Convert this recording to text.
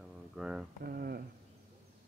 On the ground.